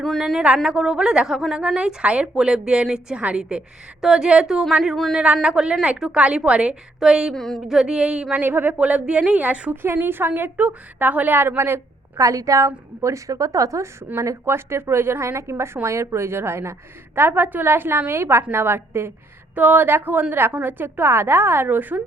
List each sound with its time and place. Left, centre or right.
0.0 s a woman's voice: centre
7.3 s a woman's voice: centre
7.8 s a woman's voice: centre
8.4 s a woman's voice: right
12.2 s a woman's voice: right